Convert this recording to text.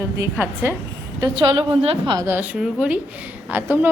দিয়ে খাচ্ছে। তো চলো বন্ধুরা, খাওয়া দাওয়া শুরু করি। আর তোমরা।